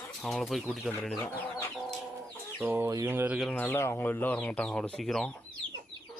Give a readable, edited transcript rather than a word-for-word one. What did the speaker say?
அவங்கள போய் கூட்டிகிட்டு வந்துட வேண்டியதான். ஸோ இவங்க இருக்கிறனால அவங்க வெளில வர மாட்டாங்க அவ்வளோ சீக்கிரம்.